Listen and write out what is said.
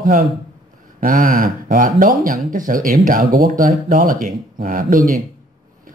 Hơn và đón nhận cái sự yểm trợ của quốc tế, đó là chuyện đương nhiên.